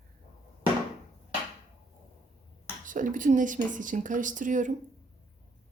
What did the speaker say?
Şöyle bütünleşmesi için karıştırıyorum.